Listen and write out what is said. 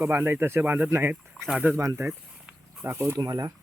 बांधायचे तसे बांधत नाहीत, साधंच बांधतायत. दाखवतो तुम्हाला.